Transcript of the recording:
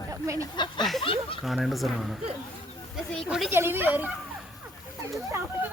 കാണേണ്ട സ്ഥലമാണ്. ശ്രീകുടി ചെളിവ് കയറി.